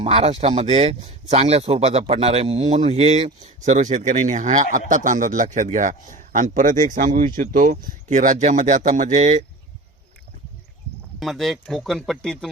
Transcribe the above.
महाराष्ट्रामध्ये चांगल्या स्वरूपाचा पडणार आहे. म्हणून हे सर्व शेतकऱ्यांनी हा आत्ताच अंदाज लक्षात घ्या. आणि परत एक सांगू इच्छितो की राज्यामध्ये आता म्हणजे मध्ये कोकणपट्टीत.